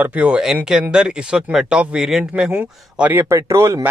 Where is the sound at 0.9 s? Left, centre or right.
Centre.